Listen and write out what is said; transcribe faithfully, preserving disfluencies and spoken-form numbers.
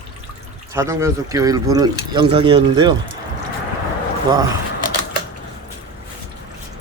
자동 변속기 오일 보는 영상이었는데요. 와.